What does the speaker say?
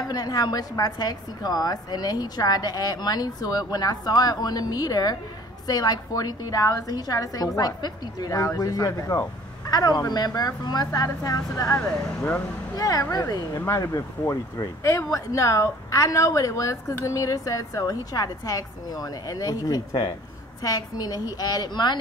Evident how much my taxi cost, and then he tried to add money to it when I saw it on the meter, say like $43, and he tried to say it was like $53. Where you had to go? I don't remember. From one side of town to the other. Really? Yeah, really. It might have been 43. It was no, I know what it was because the meter said so, and he tried to tax me on it, and then he What you mean tax? Tax me, and he added money.